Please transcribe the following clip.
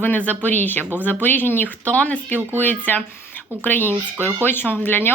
Новини Запоріжжя, бо в Запоріжжі ніхто не спілкується українською. Хочу для нього.